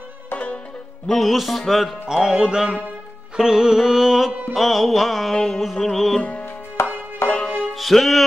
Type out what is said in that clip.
Bu sıfat odam quruq ovoz olur.